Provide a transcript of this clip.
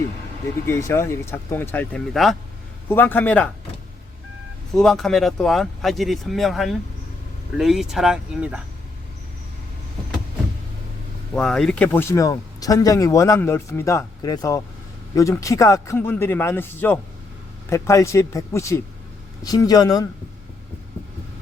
내비게이션 이렇게 작동 잘 됩니다. 후방 카메라 또한 화질이 선명한 레이 차량입니다. 와, 이렇게 보시면 천장이 워낙 넓습니다. 그래서 요즘 키가 큰 분들이 많으시죠? 180, 190, 심지어는